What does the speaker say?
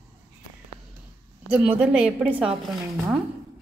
இது முதல்ல எப்படி சாப்பிடணும்னா,